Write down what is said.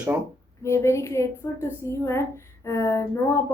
We are very grateful to see you and know about.